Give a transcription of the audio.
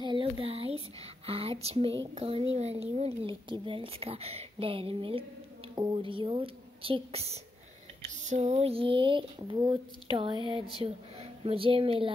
Hello guys, आज मैं कहने वाली हूँ लिकी बेल्स का dairy milk Oreo chicks. सो ये वो टॉय है जो मुझे मिला।